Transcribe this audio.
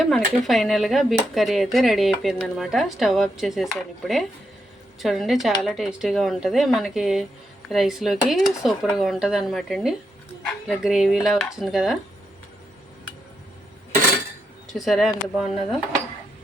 మనకి ఫైనల్గా beef curry అయితే రెడీ అయిపోయింది అనమాట. స్టవ్ ఆఫ్ చేసేసాను ఇప్పుడే. చూడండి, చాలా టేస్టీగా ఉంటుంది. మనకి రైస్లోకి సూపర్గా ఉంటుంది అనమాట అండి. ఇలా గ్రేవీలా వచ్చింది కదా, చూసారా ఎంత బాగున్నదో.